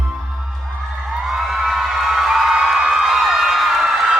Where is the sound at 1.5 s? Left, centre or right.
Centre.